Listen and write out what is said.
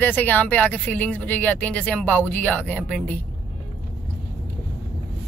जैसे यहाँ पे आके फीलिंग्स मुझे ये आती हैं जैसे हम बाबूजी आ गए हैं पिंडी।